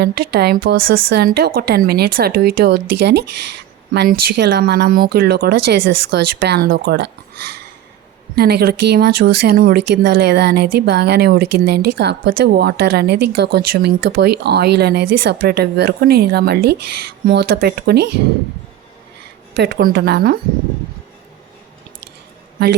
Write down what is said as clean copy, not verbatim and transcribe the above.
అంటే time process అంటే ఒక 10 మినిట్స్ అటు ఇటు అవుద్ది, కానీ మంచిగా ఇలా మన మూకిళ్ళలో కూడా చేసేసుకోవచ్చు, ప్యాన్లో కూడా. నేను ఇక్కడ కీమా చూశాను ఉడికిందా లేదా అనేది, బాగానే ఉడికిందండి. కాకపోతే వాటర్ అనేది ఇంకా కొంచెం ఇంకిపోయి ఆయిల్ అనేది సపరేట్ అయ్యే వరకు నేను ఇలా మళ్ళీ మూత పెట్టుకుంటున్నాను. మళ్ళీ.